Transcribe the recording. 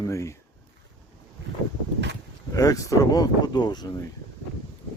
Extra long подовжений.